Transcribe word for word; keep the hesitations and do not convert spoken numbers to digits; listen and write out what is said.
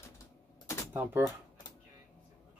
Attends un peu.